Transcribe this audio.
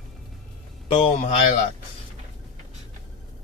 Boom, Hilux.